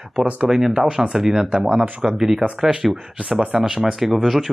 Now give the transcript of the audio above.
Po raz kolejny dał szansę Linettemu, a na przykład Bielika skreślił, że Sebastiana Szymańskiego wyrzucił.